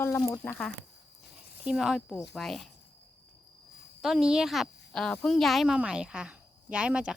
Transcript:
ต้นละมุดนะคะ ที่แม่อ้อยปลูกไว้ ต้นนี้ค่ะเพิ่งย้ายมาใหม่ค่ะ ย้ายมาจาก